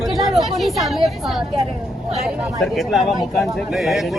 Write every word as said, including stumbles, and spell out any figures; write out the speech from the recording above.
કેટલા લોકોની સામે અ, અત્યારે સર, કેટલા આવા મકાન છે?